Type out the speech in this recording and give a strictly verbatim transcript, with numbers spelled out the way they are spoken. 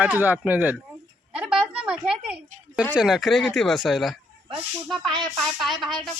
काय तुझं आतमध्ये जाईल. अरे बस ना, मजा येते. त्याचे नखरे किती बसायला. बस, पूर्ण पाय पाय पाय बाहेर टाक.